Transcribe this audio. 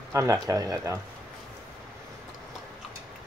I'm not counting that down.